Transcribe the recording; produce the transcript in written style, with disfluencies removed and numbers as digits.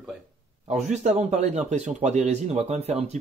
Près. Alors juste avant de parler de l'impression 3D résine, on va quand même faire un petit